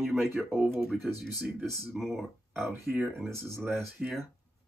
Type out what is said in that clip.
You make your oval because you see this is more out here and this is less here.